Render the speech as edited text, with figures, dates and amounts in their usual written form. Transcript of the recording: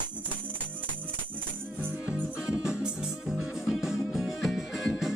(no speech)